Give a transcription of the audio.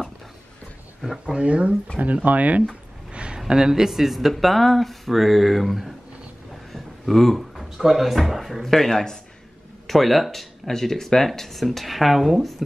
An iron. And an iron. And then this is the bathroom. Ooh. It's quite nice, the bathroom. Very nice. Toilet, as you'd expect. Some towels.